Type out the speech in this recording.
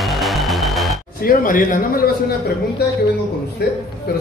Señora Mariela, no me le va a hacer una pregunta, yo vengo con usted, pero